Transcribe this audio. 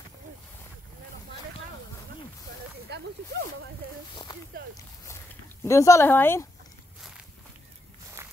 De un solo se va a ir.